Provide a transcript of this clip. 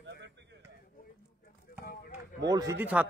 Ball सीधी छाती।